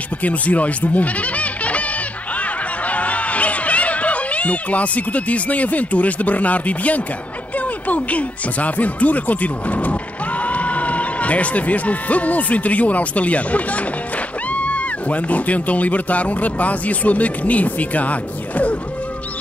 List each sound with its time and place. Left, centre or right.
0.2 s speech: left
2.3 s a sound: left
7.5 s a man's voice: left